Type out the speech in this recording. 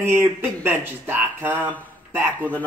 Here, bigbenches.com, back with another.